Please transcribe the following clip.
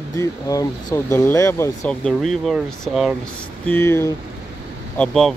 So the levels of the rivers are still above.